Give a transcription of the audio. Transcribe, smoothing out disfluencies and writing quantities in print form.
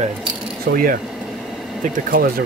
So yeah, I think the colors are